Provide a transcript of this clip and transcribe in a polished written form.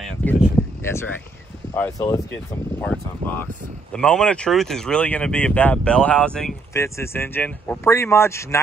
Transmission. That's right. All right, so let's get some parts unboxed. The moment of truth is really going to be if that bell housing fits this engine. We're pretty much